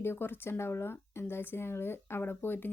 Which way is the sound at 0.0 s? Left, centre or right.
Left.